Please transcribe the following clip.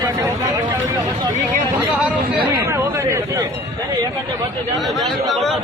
71, 72.